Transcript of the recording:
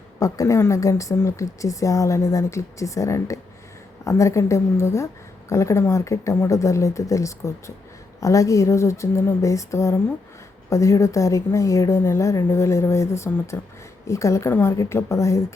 పక్కనే ఉన్న గంట సింబల్ క్లిక్ చేసి ఆల్ అనే దాన్ని క్లిక్ చేశారంటే అందరికంటే ముందుగా కలకడ మార్కెట్ టమాటో ధరలు అయితే తెలుసుకోవచ్చు. అలాగే ఈరోజు వచ్చిందను బేస్తవారము 17వ తారీఖున 7వ నెల 2025 సంవత్సరం. ఈ కలకడ మార్కెట్లో 15.